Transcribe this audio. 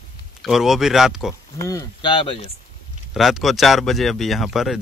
और वो भी रात को। 4 बजे। रात को 4 बजे अभी यहाँ पर।